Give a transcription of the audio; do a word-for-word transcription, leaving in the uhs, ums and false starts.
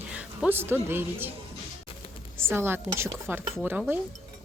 По сто дев'ять. Салатничок фарфоровий.